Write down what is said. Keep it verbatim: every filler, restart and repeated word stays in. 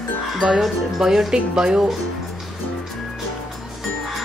Bio Biotique bio.